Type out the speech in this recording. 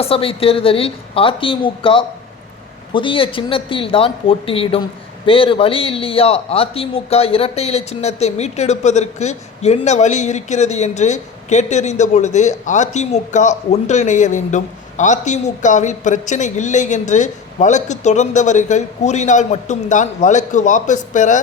சட்டசபை தேர்தலில் அதிமுக புதிய சின்னத்தில் தான் போட்டியிடும். வேறு வழி இல்லையா? அதிமுக இரட்டை இலை சின்னத்தை மீட்டெடுப்பதற்கு என்ன வழி இருக்கிறது என்று கேட்டறிந்த பொழுது, அதிமுக ஒன்றிணைய வேண்டும். அதிமுகவில் பிரச்சனை இல்லை என்று வழக்கு தொடர்ந்தவர்கள் கூறினால் மட்டும்தான் வழக்கு வாபஸ் பெற.